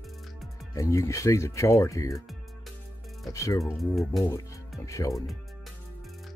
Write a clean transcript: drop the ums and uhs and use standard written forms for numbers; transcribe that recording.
And you can see the chart here of Civil War bullets I'm showing you.